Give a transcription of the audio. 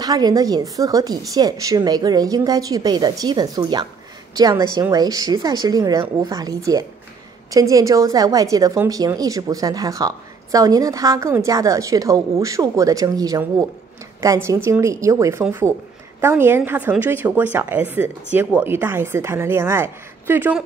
他人的隐私和底线是每个人应该具备的基本素养，这样的行为实在是令人无法理解。陈建州在外界的风评一直不算太好，早年的他更加的噱头无数过的争议人物，感情经历尤为丰富。当年他曾追求过小 S，结果与大 S 谈了恋爱，最终。